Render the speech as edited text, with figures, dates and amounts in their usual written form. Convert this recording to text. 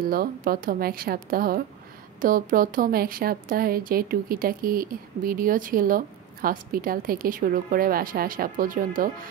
প্রথম এক সপ্তাহ। তো প্রথম এক সপ্তাহে যে টুকিটাকি ভিডিও ছিল হসপিটাল থেকে শুরু করে বাসা আসা পর্যন্ত,